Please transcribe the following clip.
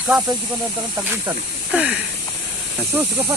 ఇంకా పెంచుకుని తగ్గించాను. చూసుకో.